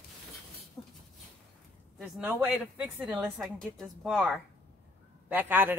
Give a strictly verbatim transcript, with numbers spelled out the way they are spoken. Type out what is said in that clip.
There's no way to fix it unless I can get this bar back out of